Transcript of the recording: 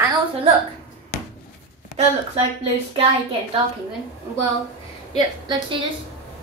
And also look, that looks like blue sky getting dark even. Well, yep, let's see this.